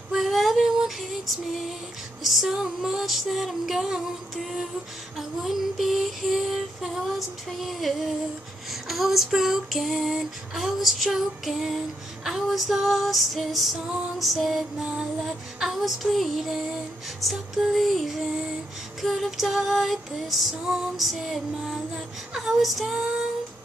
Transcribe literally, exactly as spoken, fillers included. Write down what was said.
Where everyone hates me, there's so much that I'm going through. I wouldn't be here if it wasn't for you. I was broken, I was choking, I was lost, this song saved my life. I was bleeding, stopped believing, could have died, this song saved my life. I was down.